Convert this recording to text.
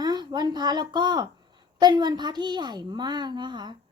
วันพระแล้วก็เป็นวันพระที่ใหญ่มากนะคะ